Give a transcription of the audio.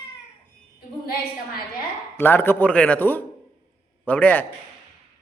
तू भुंगा आहेस का माझ्या? लाडकं पोरग आहे ना तू बाबड्या?